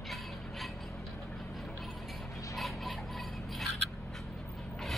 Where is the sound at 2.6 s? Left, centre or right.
Centre.